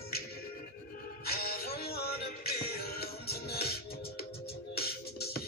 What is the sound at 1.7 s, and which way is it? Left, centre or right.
Music, left.